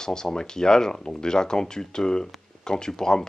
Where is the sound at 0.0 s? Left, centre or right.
Left.